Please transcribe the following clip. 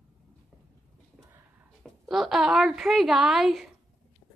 Look at our tree, guys.